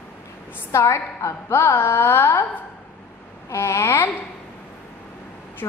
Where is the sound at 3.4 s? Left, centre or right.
Left.